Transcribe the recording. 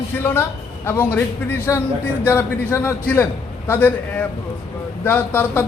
ছিল না এবং রিট পিটিশনটির যারা পিটিশনার ছিলেন তাদের যারা তারা।